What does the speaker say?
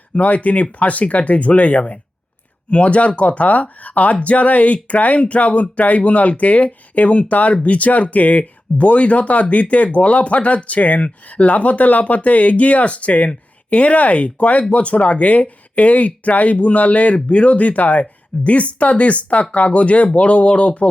নয় তিনি ফাঁসি কাটে ঝুলে যাবেন। মজার কথা, আজ যারা এই ক্রাইম ট্রাইব্যুনালকে এবং তার বিচারকে বৈধতা দিতে গলা ফাটাচ্ছেন, লাফাতে লাফাতে এগিয়ে আসছেন, এরাই কয়েক বছর আগে এই ট্রাইব্যুনালের বিরোধিতায় দিস্তা দিস্তা কাগজে বড় বড়।